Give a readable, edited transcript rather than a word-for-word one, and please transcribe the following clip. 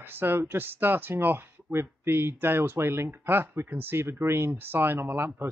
So just starting off with the Dalesway link path, we can see the green sign on the lamppost